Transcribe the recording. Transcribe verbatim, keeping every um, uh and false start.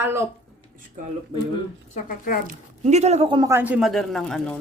Scallop ba yun? Saka crab. Hindi talaga kumakain si Mother ng ano,